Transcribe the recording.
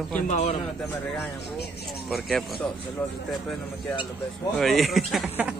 ¿Quién va ahora? No, usted me regaña, man. ¿Por qué, pues? Celoso, usted después no me queda los besos. Oye.